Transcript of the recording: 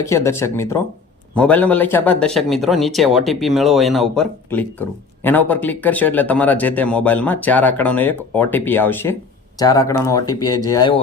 લખીએ દર્શક મિત્રો. મોબાઈલ નંબર લખ્યા બાદ દર્શક મિત્રો, નીચે ઓટીપી મેળવો એના ઉપર ક્લિક કરવું. એના ઉપર ક્લિક કરશો એટલે તમારા જે તે મોબાઈલમાં ચાર આંકડાનો એક ઓટીપી આવશે. ચાર આંકડાનો ઓટીપી જે આવ્યો.